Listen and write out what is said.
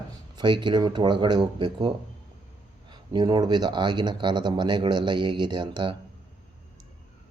5 kilometre ಒಳಗಡೆ ಹೋಗಬೇಕು. ನೀವು ನೋಡ್ಬೋದು ಆಗಿನ ಕಾಲದ ಮನೆಗಳೆಲ್ಲ ಹೇಗಿದೆ ಅಂತ.